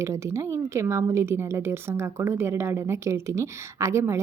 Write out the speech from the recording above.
ಇರೋ ದಿನ. ಇನ್ನು ಮಾಮೂಲಿ ದಿನ ಎಲ್ಲ ದೇವ್ರ ಸಾಂಗ್ ಹಾಕ್ಕೊಂಡು ಒಂದು ಎರಡು ಹಾಡನ್ನು ಕೇಳ್ತೀನಿ. ಹಾಗೆ ಮಳೆ.